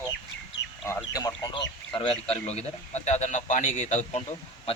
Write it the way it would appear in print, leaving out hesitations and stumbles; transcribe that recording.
ಅಳತೆ ಮಾಡಿಕೊಂಡು ಸರ್ವೆ ಅಧಿಕಾರಿಗಳು ಹೋಗಿದ್ದಾರೆ. ಮತ್ತು ಅದನ್ನು ಪಾಣಿಗೆ ತೆಗೆದುಕೊಂಡು.